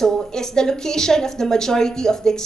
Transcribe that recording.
Is the location of the majority of the